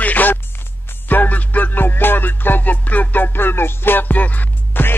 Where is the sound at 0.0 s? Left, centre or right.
Left.